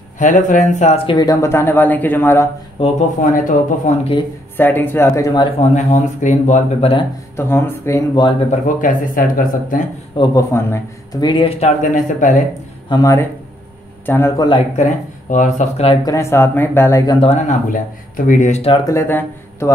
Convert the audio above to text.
Hello friends, आज के video में बताने वाले हैं कि जो हमारा ओप्पो फ़ोन है तो ओप्पो फ़ोन की सेटिंग्स पे आकर जो हमारे फ़ोन में home screen wallpaper है तो home screen wallpaper को कैसे सेट कर सकते हैं ओप्पो फ़ोन में। तो वीडियो स्टार्ट करने से पहले हमारे चैनल को लाइक करें और सब्सक्राइब करें, साथ में बेल आइकन दबाना ना भूलें। तो वीडियो स्टार्ट कर लेते हैं। तो।